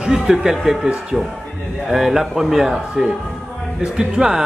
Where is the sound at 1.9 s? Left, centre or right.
Centre.